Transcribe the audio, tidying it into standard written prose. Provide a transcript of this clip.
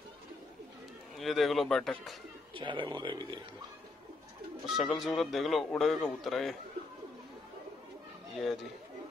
ये देख लो बैठक, चेहरे मोहरे भी देख लो और शक्ल सूरत देख लो, उड़े हुए कबूतर है ये है जी।